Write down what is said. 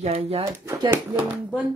Il y a une bonne